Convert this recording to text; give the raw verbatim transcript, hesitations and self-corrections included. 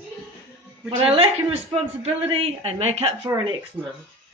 What I lack in responsibility, I make up for in eczema.